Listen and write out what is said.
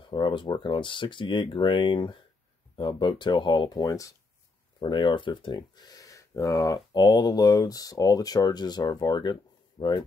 Where I was working on 68 grain boat tail hollow points for an AR-15. All the loads, all the charges are Varget, right?